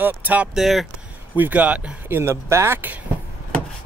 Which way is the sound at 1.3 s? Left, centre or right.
Right.